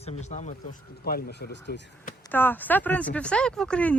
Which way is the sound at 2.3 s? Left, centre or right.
Centre.